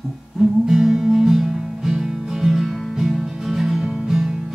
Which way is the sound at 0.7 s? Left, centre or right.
Centre.